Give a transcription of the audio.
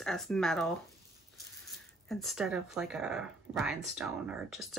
As metal instead of like a rhinestone or just